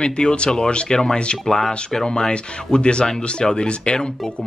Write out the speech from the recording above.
Experimentei outros relógios que eram mais de plástico, eram mais... O design industrial deles era um pouco